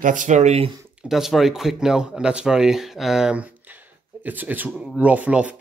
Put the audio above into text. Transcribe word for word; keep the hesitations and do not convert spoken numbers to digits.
That's very, that's very quick now, and that's very, um, it's, it's rough enough.